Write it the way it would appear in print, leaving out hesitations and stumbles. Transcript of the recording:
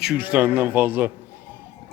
200 taneden fazla.